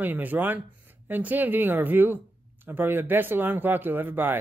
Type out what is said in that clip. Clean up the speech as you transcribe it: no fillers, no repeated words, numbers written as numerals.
My name is Ron, and today I'm doing a review on probably the best alarm clock you'll ever buy.